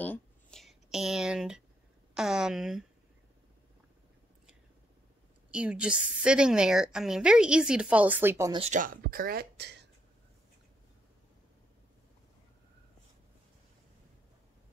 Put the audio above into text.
And you just sitting there. I mean, very easy to fall asleep on this job, correct?